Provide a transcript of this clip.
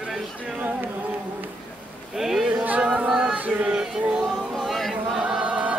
Cristiano, e chámase como.